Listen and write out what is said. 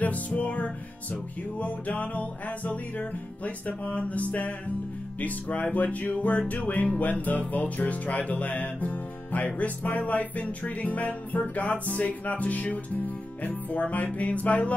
Have swore. So Hugh O'Donnell, as a leader, placed upon the stand, describe what you were doing when the vultures tried to land. I risked my life in treating men, for God's sake not to shoot, and for my pains by love.